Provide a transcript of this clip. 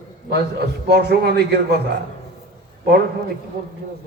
স্পর্শমানিকের কথা, পরশমানিক কি বলছিল?